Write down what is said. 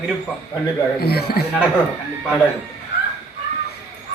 விருப்பம். கண்டிப்பாக கண்டிப்பாக. அது நடக்கும், கண்டிப்பாக நடக்கும்.